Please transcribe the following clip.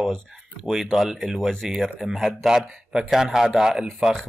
ويضل الوزير مهدد. فكان هذا الفخ.